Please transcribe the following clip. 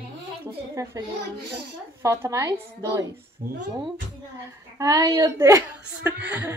Tô super feliz. Falta mais dois. Um. Ai, meu Deus.